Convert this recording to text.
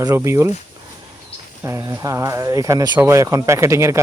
রবিউল। এখানে সবাই এখন প্যাকেটিংয়ের কাজ।